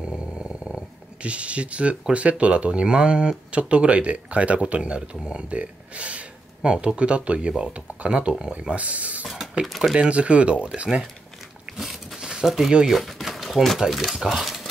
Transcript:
実質、これセットだと2万ちょっとぐらいで買えたことになると思うんで、まあお得だといえばお得かなと思います。はい、これレンズフードですね。さて、いよいよ本体ですか。